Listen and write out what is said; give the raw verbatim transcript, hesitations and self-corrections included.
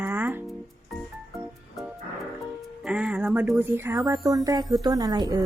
อ่าเรามาดูสิคะว่าต้นแรกคือต้นอะไรเอ่ย